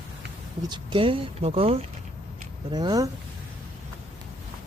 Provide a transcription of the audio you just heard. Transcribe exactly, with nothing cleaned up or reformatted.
여기 줄게. 먹어. 노랭아.